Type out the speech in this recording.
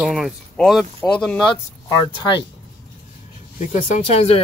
Solenoids. All the nuts are tight because sometimes they're